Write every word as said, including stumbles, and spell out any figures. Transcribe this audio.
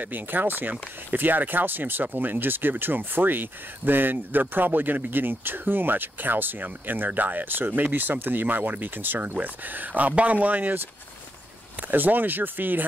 Being calcium, if you add a calcium supplement and just give it to them free, then they're probably gonna be getting too much calcium in their diet. So it may be something that you might wanna be concerned with. Uh, bottom line is, as long as your feed